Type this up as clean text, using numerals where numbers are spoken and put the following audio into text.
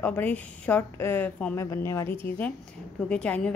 और बड़ी short form में बनने वाली चीज़ है, क्योंकि चाइनीज़।